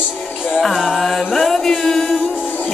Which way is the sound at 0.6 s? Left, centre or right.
Centre.